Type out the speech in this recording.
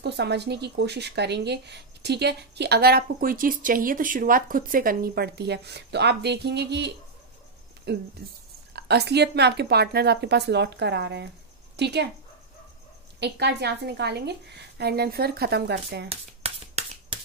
को समझने की कोशिश करेंगे, ठीक है, कि अगर आपको कोई चीज़ चाहिए तो शुरुआत खुद से करनी पड़ती है। तो आप देखेंगे कि असलियत में आपके पार्टनर्स आपके पास लौट कर आ रहे हैं, ठीक है। एक कार्ड यहाँ से निकालेंगे एंड then फिर खत्म करते हैं।